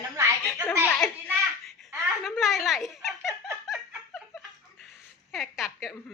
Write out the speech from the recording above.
น้ำลายแกก็แตกดินะ น้ำลายไหล แค่กัดก็